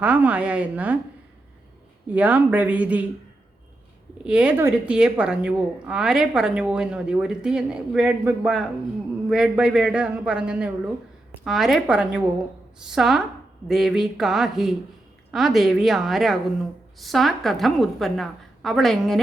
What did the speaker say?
മഹാമായ എന്ന് യാം ബ്രവീതി, ഏതൊരുത്തിയെ പറഞ്ഞുവോ, ആരെ പറഞ്ഞുവോ എന്ന് മതി. ഒരുത്തി എന്ന് word by word അങ്ങ് പറഞ്ഞെന്നേ ഉള്ളൂ. ആരെ പറഞ്ഞുവോ, സാ ദേവി കാ ഹി, ആ ദേവി ആരാകുന്നു? സാ കഥം ഉത്പന്ന, അവൾ എങ്ങനെ